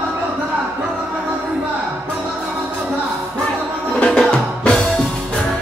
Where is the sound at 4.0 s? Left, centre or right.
Centre.